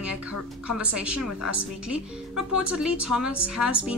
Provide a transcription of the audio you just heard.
A conversation with Us Weekly, reportedly Thomas has been